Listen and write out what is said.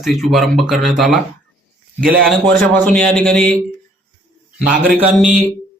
शुभारंभ करण्यात आला. गेल्या अनेक वर्षापासून या ठिकाणी नागरिकांनी.